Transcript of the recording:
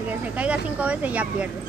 Que se caiga 5 veces ya pierde.